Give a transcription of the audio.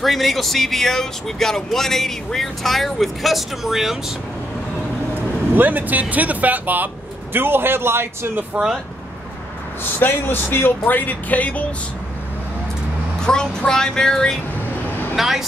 Screaming Eagle CVOs. We've got a 180 rear tire with custom rims, limited to the Fat Bob, dual headlights in the front, stainless steel braided cables, chrome primary, nice.